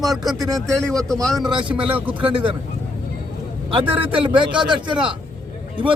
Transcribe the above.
ಮಾಡ್ಕೊಂತೀನಿ ಅಂತೇಳಿ ಇವತ್ತು ಮಾವಿನ ರಾಶಿ ಮೇಲೆ ಕುತ್ಕೊಂಡಿದ್ದಾನೆ. ಅದೇ ರೀತಿಯಲ್ಲಿ ಬೇಕಾದಷ್ಟು ಜನ. ಇವತ್ತು.